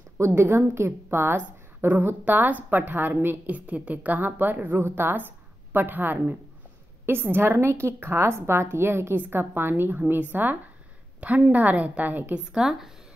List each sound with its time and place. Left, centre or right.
0.2 s a woman's voice: right
12.5 s speech: centre